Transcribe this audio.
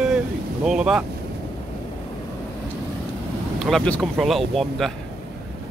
And all of that. And I've just come for a little wander.